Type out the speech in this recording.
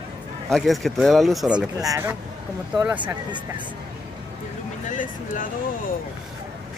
Ah, ¿quieres que te dé la luz? Órale, pues. Claro, como todos los artistas. Ilumínale su lado.